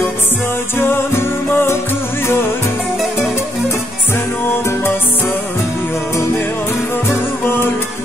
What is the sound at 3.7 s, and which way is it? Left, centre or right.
Music, left.